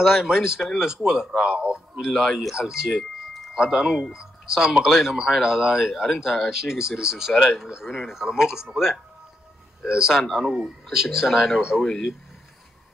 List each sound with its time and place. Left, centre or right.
0.0 s speech: centre
1.4 s a man's voice: right
2.1 s speech: centre
2.9 s chime: centre
3.5 s speech: centre
11.8 s speech: centre